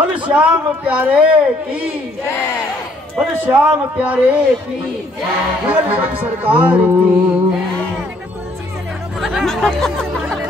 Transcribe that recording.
बोल श्याम प्यारे की, बोल श्याम प्यारे की, जुगल सरकार की।